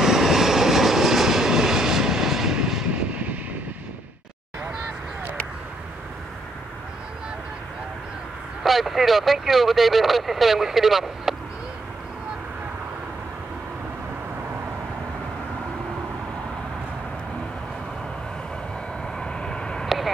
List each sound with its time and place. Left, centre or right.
0.0 s vehicle: centre
8.6 s speech: centre
19.1 s vehicle: centre